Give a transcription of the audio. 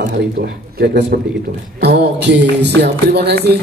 Hal itulah, kira-kira seperti itu, Mas. Oke, siap. Terima kasih.